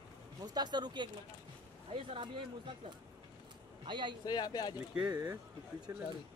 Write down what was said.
Mushtaq sir रुकिए एक minute, आइए सर, अभी आइए मुश्ताक सर, आइए आइए। सर यहाँ पे आ जाइए। निकेश तू पीछे ले।